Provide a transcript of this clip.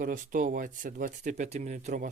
Використовуватися 25 мм.